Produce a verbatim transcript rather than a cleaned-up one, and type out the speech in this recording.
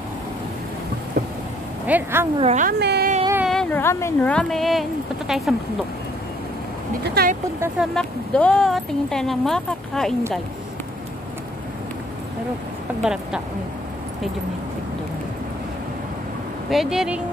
Ayan ang ramen! Ramen, ramen! Punta tayo sa McDo. Dito tayo punta sa McDo. Tingin tayo ng makakain, guys. Pero pag marami tao, medyo mahigpit doon. Pwede rin.